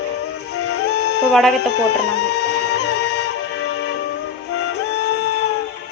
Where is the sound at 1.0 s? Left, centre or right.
Left.